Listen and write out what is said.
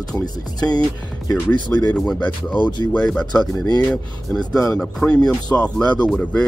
2016. Here recently, they went back to the OG way by tucking it in, and it's done in a premium soft leather with a very